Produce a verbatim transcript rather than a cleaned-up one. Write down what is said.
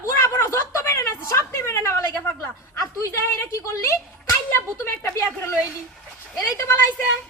বুড়া বুড়া যত বেড়ে আছে সব তুই বেড়ে নেওয়া লাগে পাগলা। আর তুই যা এটা কি করলি, কাইলা বুতুমে একটা বিয়া করে লইলি, এটাই তো বালাইছে।